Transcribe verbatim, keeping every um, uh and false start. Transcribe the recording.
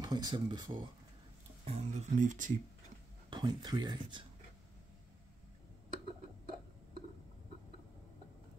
point seven before, and I've moved to point three eight.